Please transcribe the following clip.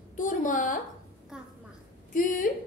Durmaq, Qalxmaq. Gül.